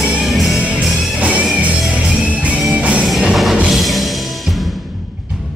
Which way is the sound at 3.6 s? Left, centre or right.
Centre.